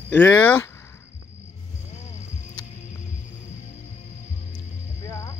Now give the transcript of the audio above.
Yeah.